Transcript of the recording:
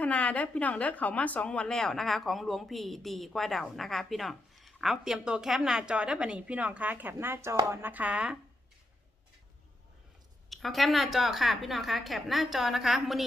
นาเด้อพี่น้องเด้อเขามาสองวันแล้วนะคะ ของหลวงพี่ดีกว่าเดานะคะ พี่น้องเอาเตรียมตัวแคปหน้าจอได้อบัดนี้พี่น้องคะแคปหน้าจอนะคะ เอาแคปหน้าจอค่ะ พี่น้องคะแคปหน้าจอนะคะมื้อนี้